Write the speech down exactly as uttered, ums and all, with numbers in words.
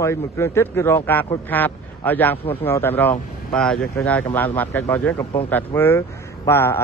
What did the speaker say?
ហើយមួយគ្រឿងទៀតគឺរងការខូចខាតយ៉ាងធ្ងន់ធ្ងរតែម្ដង។ បាទ យើងឃើញហើយ កម្លាំងសមត្ថកិច្ចរបស់យើងកំពុងតែធ្វើបាទ។